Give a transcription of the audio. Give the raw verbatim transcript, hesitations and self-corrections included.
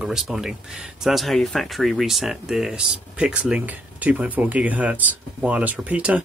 Responding. So that's how you factory reset this PixLink two point four gigahertz wireless repeater.